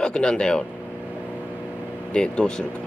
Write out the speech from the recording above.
惑なんだよ。で、どうするか。